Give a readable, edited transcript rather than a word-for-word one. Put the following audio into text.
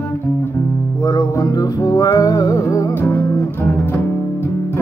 What a wonderful world.